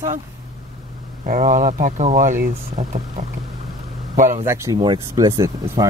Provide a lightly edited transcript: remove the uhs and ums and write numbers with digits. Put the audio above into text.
Song? They're all a pack of wallies at the back. Well, it was actually more explicit as far